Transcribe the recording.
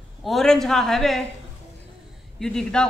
Orange हाँ है वे, you दिखदा।